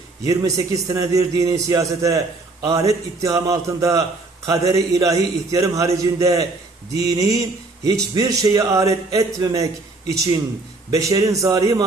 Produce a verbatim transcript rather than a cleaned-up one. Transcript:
yirmi sekiz senedir dini siyasete alet ittiham altında kaderi ilahi ihtiyarım haricinde dini hiçbir şeye alet etmemek için beşerin zalim.